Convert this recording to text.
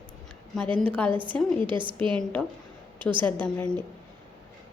మరెందుకు ఆలస్యం, ఈ రెసిపీ ఏంటో చూసేద్దాం రండి.